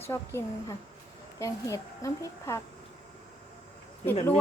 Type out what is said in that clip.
ชอบกินค่ะ แกงเห็ดน้ำพริกผัก เห็ดรวม